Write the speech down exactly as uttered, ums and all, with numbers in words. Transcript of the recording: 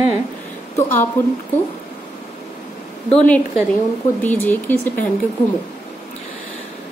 हैं तो आप उनको डोनेट करें, उनको दीजिए कि इसे पहन के घूमो।